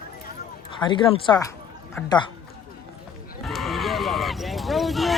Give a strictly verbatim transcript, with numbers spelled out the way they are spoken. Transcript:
हरिग्रामचा अड्डा.